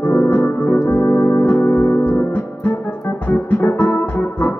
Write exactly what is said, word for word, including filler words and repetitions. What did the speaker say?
(no speech)